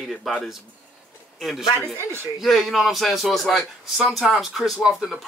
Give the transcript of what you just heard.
By this industry. By this industry. Yeah, you know what I'm saying? So it's like sometimes Chris Lofton, the